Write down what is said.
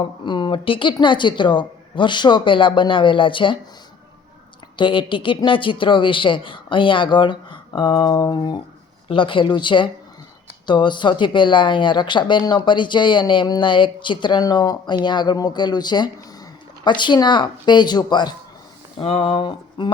ટિકિટના ચિત્રો વર્ષો પહેલાં બનાવેલા છે. તો એ ટિકિટના ચિત્રો વિશે અહીંયા આગળ લખેલું છે. તો સૌથી પહેલાં અહીંયા રક્ષાબેનનો પરિચય અને એમના એક ચિત્રનો અહીંયા આગળ મૂકેલું છે. પછીના પેજ ઉપર.